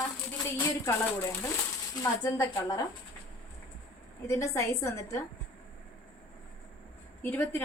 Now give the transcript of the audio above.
ഇതിന്റെ ഈ ഒരു കളർ കൂടെ ഉണ്ട്, മജന്ത കളറ്. ഇതിന്റെ സൈസ് വന്നിട്ട് 22.